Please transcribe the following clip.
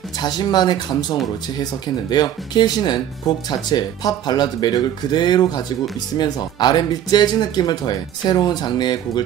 자신만의 감성으로 재해석했는데요. 케이시는 곡 자체에 팝 발라드 매력을 그대로 가지고 있으면서 R&B 재즈 느낌을 더해 새로운 장르의 곡을